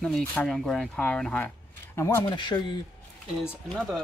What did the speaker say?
Definitely carry on growing higher and higher. And what I'm going to show you is another